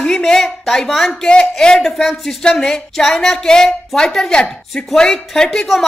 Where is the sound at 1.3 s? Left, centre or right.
Centre.